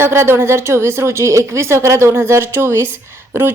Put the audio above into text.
11/2024 रोजी 21/11/2024 रोजी.